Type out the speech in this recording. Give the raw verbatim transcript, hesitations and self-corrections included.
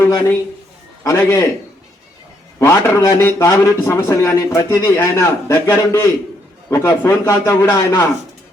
కానీ, అలాగే వాటర్ కానీ, తాగునీటి సమస్యలు కానీ, ప్రతిదీ ఆయన దగ్గరుండి ఒక ఫోన్ కాల్తో కూడా ఆయన.